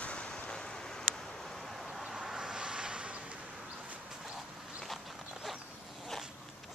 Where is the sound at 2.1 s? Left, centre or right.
Centre.